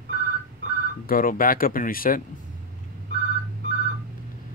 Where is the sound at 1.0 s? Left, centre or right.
Left.